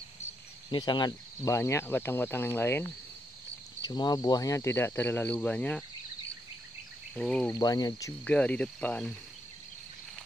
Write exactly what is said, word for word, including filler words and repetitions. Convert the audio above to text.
Ini sangat banyak batang-batang yang lain. Cuma buahnya tidak terlalu banyak. Oh, banyak juga di depan.